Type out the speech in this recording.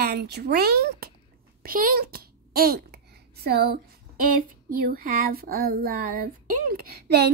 And drink pink ink. So if you have a lot of ink, then